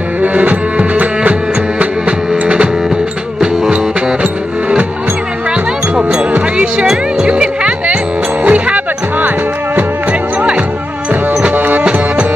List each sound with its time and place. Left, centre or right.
0.2 s music: right
3.3 s music: centre
3.7 s music: right
6.5 s music: right
11.4 s music: right